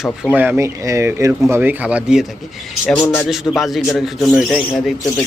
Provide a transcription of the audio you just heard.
সবসময় আমি এরকমভাবেই খাবার দিয়ে থাকি। এমন না যে শুধু বাজরিগারের জন্য এটা। এখানে দেখতে।